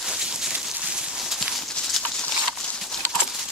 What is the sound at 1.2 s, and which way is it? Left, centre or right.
Clip-clop, centre.